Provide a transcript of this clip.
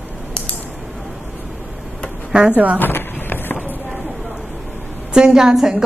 啊，什么？增加成功。